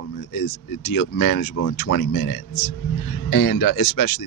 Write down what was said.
Is manageable in 20 minutes, and especially.